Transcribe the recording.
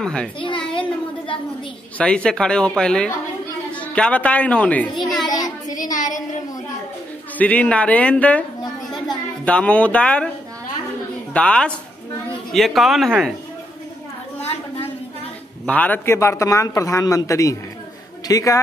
है। श्री नरेंद्र मोदी दास मोदी। सही से खड़े हो पहले। क्या बताया इन्होंने? श्री नरेंद्र मोदी। श्री नरेंद्र दामोदर दास। ये कौन है? भारत के वर्तमान प्रधानमंत्री हैं। ठीक है।